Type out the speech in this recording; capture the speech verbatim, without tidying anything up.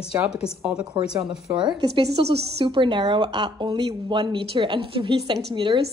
Job because all the cords are on the floor. The space is also super narrow at only one meter and three centimeters.